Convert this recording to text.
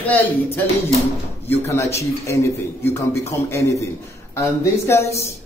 Clearly telling you, you can achieve anything, you can become anything. And these guys,